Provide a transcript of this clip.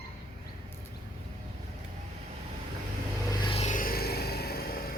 (no speech)